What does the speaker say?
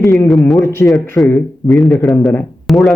எங்கும் மூர்ச்சையற்று வீழ்ந்து கிடந்தன.